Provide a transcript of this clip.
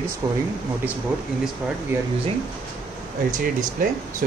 Scoring notice board. In this part we are using LCD display. So